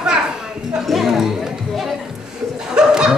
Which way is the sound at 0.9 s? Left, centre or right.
Centre.